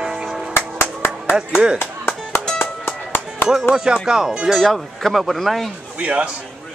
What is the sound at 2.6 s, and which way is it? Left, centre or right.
Music, left.